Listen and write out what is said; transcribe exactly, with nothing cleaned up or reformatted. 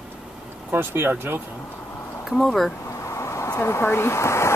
Of course, we are joking. Come over. Let's have a party.